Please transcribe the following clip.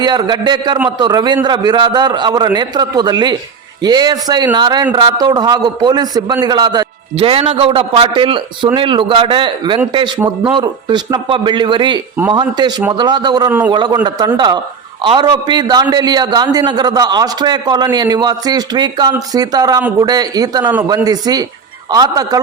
R Gaddekar ಮತ್ತು ರವೀಂದ್ರ ಬಿರಾದರ್ ಅವರ ನೇತೃತ್ವದಲ್ಲಿ ಎಎಸ್ಐ ನಾರಾಯಣ್ ರಾಥೋಡ್ ಹಾಗೂ ಪೊಲೀಸ್ ಸಿಬ್ಬಂದಿಗಳಾದ ಜಯನಗೌಡ ಪಾಟೀಲ್, ಸುನಿಲ್ ಲುಗಾಡೆ, ವೆಂಕಟೇಶ್ ಮುದ್ನೂರ್, ಕೃಷ್ಣಪ್ಪ ಬೆಳ್ಳಿವರಿ, ಮಹಂತೇಶ್ ಮೊದಲಾದವರನ್ನು ಒಳಗೊಂಡ ತಂಡ ಆರೋಪಿ ದಾಂಡೇಲಿಯ ಗಾಂಧಿನಗರದ ಆಶ್ರಯ ಕಾಲೋನಿಯ ನಿವಾಸಿ ಶ್ರೀಕಾಂತ್ ಸೀತಾರಾಮ್ ಗುಡೆ ಈತನನ್ನು ಬಂಧಿಸಿ ಆತ.